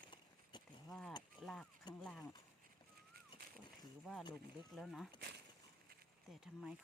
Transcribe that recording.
แต่ว่ารากข้างล่าง ก็ถือว่าลงลึกแล้วนะ แต่ทำไม